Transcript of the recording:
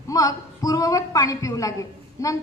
मग पूर्ववत पाणी पिऊ लागेल. नंतर.